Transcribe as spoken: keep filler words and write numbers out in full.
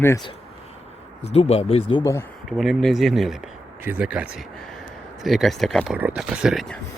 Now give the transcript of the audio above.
Не з дуба, без дуба, то вони б не зігнили б, чи з акації. Це якась така порода посередня.